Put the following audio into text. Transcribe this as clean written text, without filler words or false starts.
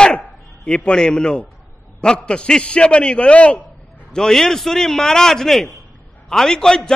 એ પણ એમનો ભક્ત શિષ્ય બની ગયો. જો હીરસુરી મહારાજને આવી કોઈ